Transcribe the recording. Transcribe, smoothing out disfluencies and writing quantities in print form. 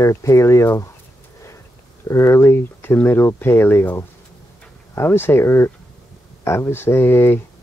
Paleo, early to middle Paleo. I would say.